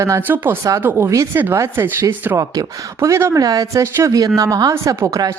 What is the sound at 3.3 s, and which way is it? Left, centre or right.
Speech, right.